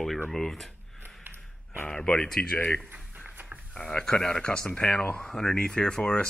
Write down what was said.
Fully removed. Our buddy TJ cut out a custom panel underneath here for us.